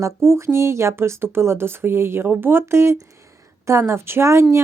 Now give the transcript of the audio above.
На кухні я приступила до своєї роботи та навчання.